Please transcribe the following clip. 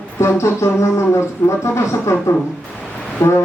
त्यांच्या चरणी मी नतमस्तक करतो.